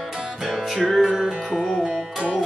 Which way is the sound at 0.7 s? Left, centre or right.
Centre.